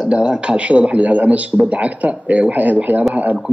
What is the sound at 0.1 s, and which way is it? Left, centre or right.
A man's voice, centre.